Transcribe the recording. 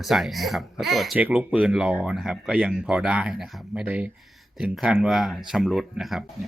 ใส่นะครับเขาตรวจเช็คลูกปืนรอนะครับ ก็ยังพอได้นะครับ ไม่ได้ถึงขั้นว่าชำรุดนะครับเนี่ย